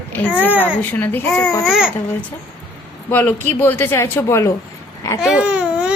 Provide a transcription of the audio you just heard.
এই যে বাবু সোনা, দেখেছো কত কথা বলছো? বলো কি বলতে চাইছো বলো। এত।